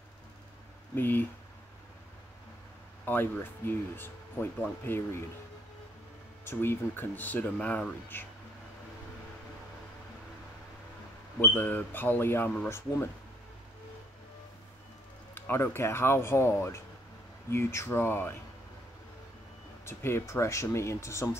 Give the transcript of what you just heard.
Me, I refuse, point blank period, to even consider marriage with a polyamorous woman. I don't care how hard you try to peer pressure me into something.